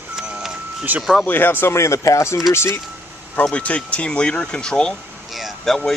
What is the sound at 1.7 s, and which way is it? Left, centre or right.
Speech, left.